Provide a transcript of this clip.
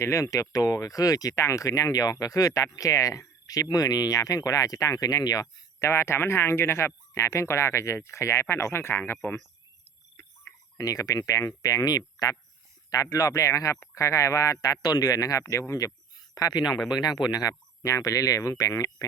จะเริ่มเติบโตก็คือสิตั้งขึ้นอย่างเดียว ก็คือตัดแค่10 มื้อนี่หญ้าแพงโกลาจะตั้งขึ้นอย่างเดียว แต่ว่าถ้ามันห่างอยู่นะครับหญ้าแพงโกลาก็จะขยายพันธุ์ออกทางข้างครับผม อันนี้ก็เป็นแปลงนี่ตัดรอบแรกนะครับคล้ายๆว่าตัดต้นเดือนนะครับ เดี๋ยวผมจะพาพี่น้องไปเบิ่งทางพุ่นนะครับย่างไปเรื่อยๆเบิ่งแปลงนี้